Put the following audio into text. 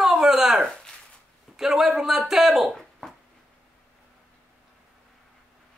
Over there? Get away from that table!